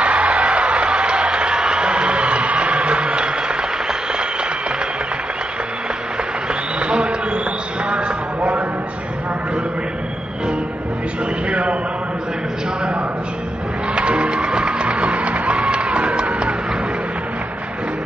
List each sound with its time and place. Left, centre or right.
0.0 s music: right
2.0 s applause: right
6.8 s basketball bounce: right
7.9 s a sound: right
11.4 s a sound: right
13.9 s music: right
14.4 s music: right
14.7 s music: right
15.0 s run: right